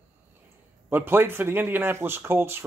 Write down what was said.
But played for the Indianapolis Colts.